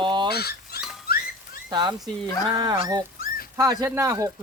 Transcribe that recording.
อง สาม สี่ ห้า หก ผ้าเช็ดหน้าหก